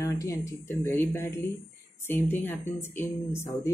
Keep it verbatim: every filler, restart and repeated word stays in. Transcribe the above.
And treat them very badly. Same thing happens in Saudi.